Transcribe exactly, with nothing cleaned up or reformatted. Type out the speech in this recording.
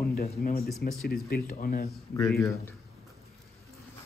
Remember, this masjid is built on a graveyard. Graveyard.